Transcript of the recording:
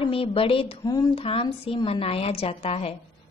में बड़े धूमधाम से मनाया जाता है।